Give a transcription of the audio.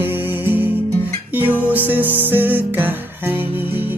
อยู่ซื่อๆ กะไห้